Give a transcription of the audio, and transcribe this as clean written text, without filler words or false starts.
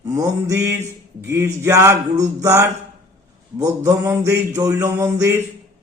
মন্দির, গির্জা, গুরুদ্বার, বৌদ্ধ মন্দির, জৈন মন্দির।